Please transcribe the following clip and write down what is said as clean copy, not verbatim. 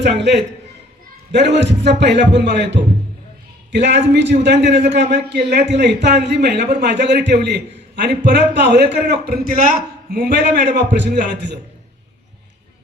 चांगले आहेत. दरवर्षी तिचा पहिला फोन मला येतो. तिला आज मी जीवदान देण्याचं काम आहे केलं आहे. तिला इथं आणली, महिनाभर माझ्या घरी ठेवली आणि परत बावळेकर डॉक्टरने तिला मुंबईला मॅडम ऑपरेशन झालं तिचं.